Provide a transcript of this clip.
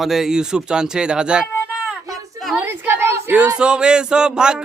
আমাদের ইউসুফ চানছে, দেখা যাক। ইউসুফ, ইউসুফ ভাগ্য।